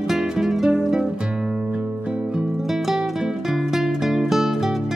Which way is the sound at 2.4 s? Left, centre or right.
Centre.